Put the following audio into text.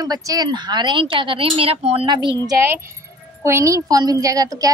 बच्चे नहा रहे हैं, क्या कर रहे हैं, मेरा फ़ोन ना भीग जाए। कोई नहीं, फ़ोन भीग जाएगा तो क्या।